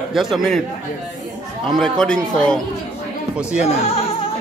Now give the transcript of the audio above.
Just a minute. I'm recording for CNN.